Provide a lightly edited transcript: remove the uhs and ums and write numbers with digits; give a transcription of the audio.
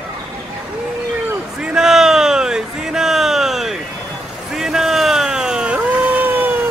Jin ơi, Jin ơi, Jin ơi.